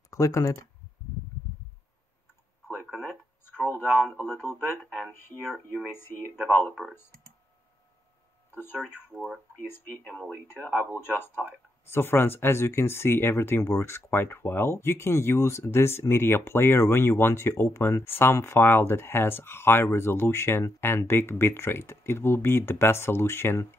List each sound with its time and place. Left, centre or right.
0.1 s speech: left
3.4 s speech: left
4.8 s speech: centre
5.9 s speech: left
6.7 s speech: centre
8.5 s speech: left
9.8 s speech: centre
11.0 s speech: left